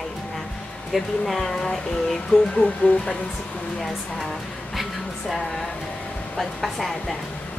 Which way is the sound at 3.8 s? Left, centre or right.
Centre.